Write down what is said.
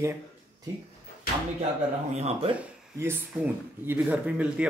है, ठीक। अब मैं क्या कर रहा हूँ यहाँ पर, ये स्पून, ये भी घर पे मिलती है।